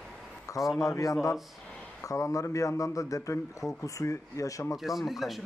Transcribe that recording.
Kalanlar bir yandan, kalanların bir yandan da deprem korkusu yaşamaktan mı kaynaklı?